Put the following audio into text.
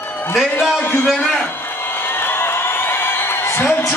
Leyla Güven'e, Selçuk.